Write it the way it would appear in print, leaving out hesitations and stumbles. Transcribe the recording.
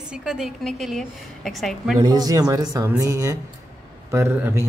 इसी को देखने के लिए एक्साइटमेंट। गणेश जी हमारे सामने ही हैं, पर अभी।